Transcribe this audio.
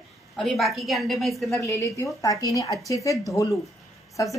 और ये बाकी के अंडे मैं इसके अंदर ले लेती हूँ ताकि इन्हें अच्छे से धो लूँ। सबसे।